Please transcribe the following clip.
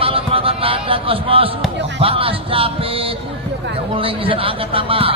Balon penonton ada Kosmos membalas David. Uling di sana angkat nama.